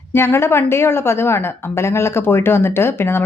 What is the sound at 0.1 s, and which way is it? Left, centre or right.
A woman's voice, left.